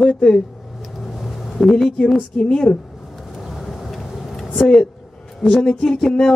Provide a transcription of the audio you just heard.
Великий русский мир — це вже не тільки не